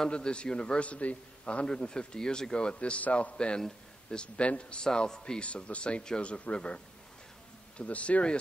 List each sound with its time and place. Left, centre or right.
0.1 s a man's voice: left
0.8 s a man's voice: left
4.8 s a man's voice: centre
5.7 s a man's voice: left